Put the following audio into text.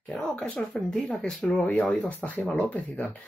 Que no, que eso es mentira, que se lo había oído hasta Gema López y tal.